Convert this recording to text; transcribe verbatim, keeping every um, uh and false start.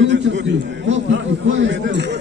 Ručati, popiti, pojesti.